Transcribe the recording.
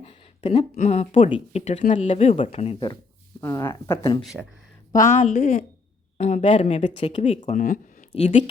പിന്നെ പൊടി ഇട്ടിട്ട് നല്ല വേവ് പട്ടണം. ഇതൊരു 10 നിമിഷം. പാല് ಬೇರೆ ಬೆಚ್ಚಕ್ಕೆ ಬೇಯ್ಕೊನು. ಇದಕ್ಕೆ.